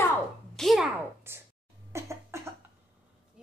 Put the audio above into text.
Out! Get out!